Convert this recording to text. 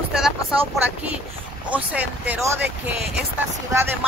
Usted ha pasado por aquí o se enteró de que esta ciudad de